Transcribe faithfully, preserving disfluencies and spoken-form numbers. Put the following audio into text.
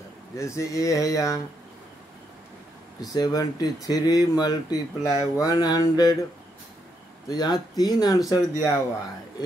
जैसे ये है यहाँ seventy three multiply one hundred, तो यहाँ तीन आंसर दिया हुआ है।